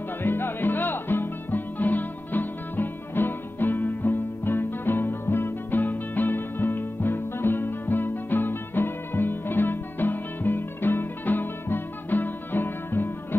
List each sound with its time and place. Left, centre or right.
0.2 s music: left